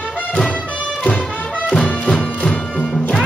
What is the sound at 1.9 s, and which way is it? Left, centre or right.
Music, left.